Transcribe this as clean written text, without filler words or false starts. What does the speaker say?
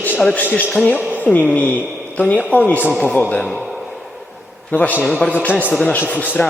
Ale przecież to nie oni są powodem. No właśnie, my bardzo często te nasze frustracje,